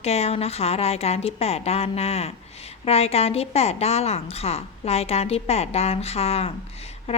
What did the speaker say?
แก้วนะคะ รายการที่ 8 ด้านหน้า รายการที่ 8 ด้านหลังค่ะ รายการที่ 8 ด้านข้าง